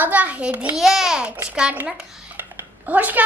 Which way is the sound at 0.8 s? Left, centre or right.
Centre.